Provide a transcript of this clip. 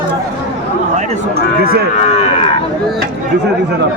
দিছে দিছে দিছে।